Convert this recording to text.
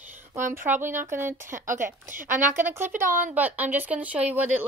Well, I'm probably not going to, okay, I'm not going to clip it on, but I'm just going to show you what it looks